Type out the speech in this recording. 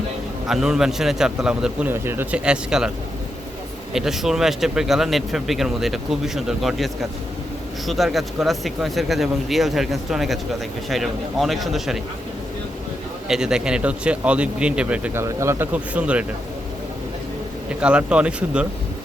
আর নূর ম্যানশনের চারতলা আমাদের পূর্ণিমা শাড়ি। এটা হচ্ছে অ্যাশ কালার, এটা সুরমা অ্যাশ টাইপের কালার, নেট ফ্যাব্রিকের মধ্যে। এটা খুবই সুন্দর গর্জিয়াস কাজ, সুতার কাজ করা, সিকোয়েন্সের কাজ এবং রিয়েল ঝাড়খান স্টোনের কাজ করা থাকবে শাড়ির মধ্যে। অনেক সুন্দর শাড়ি। এই যে দেখেন, এটা হচ্ছে অলিভ গ্রিন টাইপের একটা কালার, কালারটা খুব সুন্দর। এটা কালারটা অনেক সুন্দর।